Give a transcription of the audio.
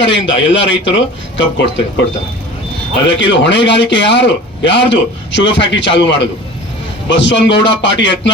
ಕಡೆಯಿಂದ ಎಲ್ಲ ರೈತರು ಕಬ್ಬು ಕೊಡ್ತಾರೆ. ಅದಕ್ಕೆ ಇದು ಹೊಣೆಗಾರಿಕೆ ಯಾರ್ದು? ಶುಗರ್ ಫ್ಯಾಕ್ಟ್ರಿ ಚಾಲೂ ಮಾಡೋದು ಬಸವನಗೌಡ ಪಾಟೀಲ್ ಯತ್ನಾಳ್.